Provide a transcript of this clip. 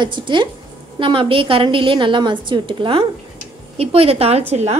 வச்சுட்டு நம்ம அப்படியே கரண்டிலே நல்லா மசிச்சு விட்டுக்கலாம். இப்போ இதை தாளிச்சிடலாம்.